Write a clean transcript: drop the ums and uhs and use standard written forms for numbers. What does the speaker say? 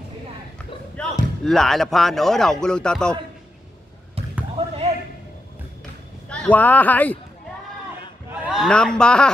Lại là pha nửa đầu của Lương Tato. Quá hay. 5-3.